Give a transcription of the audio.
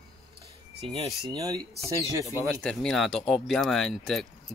Signore e signori, se dopo aver terminato, ovviamente.